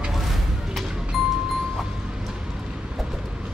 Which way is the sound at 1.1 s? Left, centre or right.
Centre.